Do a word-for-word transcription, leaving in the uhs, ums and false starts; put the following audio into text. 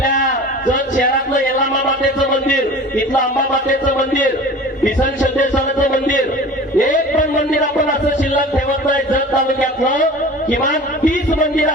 जत शहरातलं यल्लामा मातेचं मंदिर, इथलं अंबा मातेचं मंदिर, बिसन सिद्धेश्वराचं मंदिर, एक पण मंदिर आपण असं शिल्लक ठेवत नाही. जत तालुक्यातलं किमान तीस मंदिर.